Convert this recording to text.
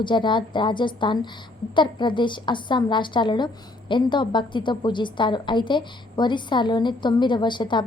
గుజరాత్, రాజస్థాన్, ఉత్తరప్రదేశ్, అస్సాం రాష్ట్రాలలో ఎంతో భక్తితో పూజిస్తారు. అయితే ఒరిస్సాలోని 9వ శతాబ్దం.